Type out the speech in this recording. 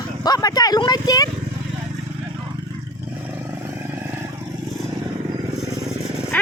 โอ้ บ่ใจ้ ลุงน้อยจิต